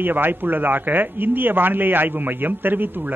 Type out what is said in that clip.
வாய்ப்புள்ளதாக இந்திய வானிலை ஆய்வு மையம் தெரிவித்துள்ளது.